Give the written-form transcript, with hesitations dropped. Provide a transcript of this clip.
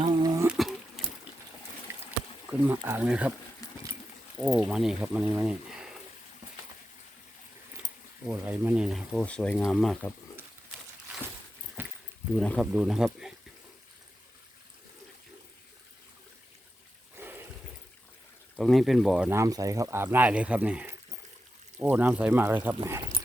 ขึ้นมาอ่างเลยครับ โอ้มานี่ครับมานี่มานี่ โอ้ไหลมานี่นะครับโอ้สวยงามมากครับ ดูนะครับดูนะครับ ตรงนี้เป็นบ่อน้ำใสครับ อาบได้เลยครับนี่ โอ้น้ำใสมากเลยครับนี่